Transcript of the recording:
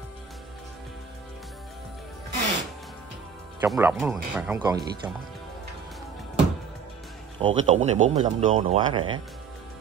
Trống lỏng luôn mà không còn gì trong. Ồ, cái tủ này 45 đô là quá rẻ.